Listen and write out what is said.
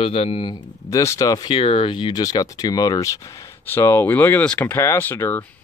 Than this stuff here, you just got the two motors. So we look at this capacitor.